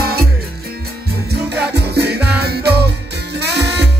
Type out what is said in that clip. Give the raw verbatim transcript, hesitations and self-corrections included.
Chuga cocinando.